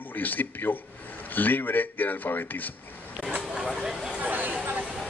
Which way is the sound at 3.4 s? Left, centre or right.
Centre.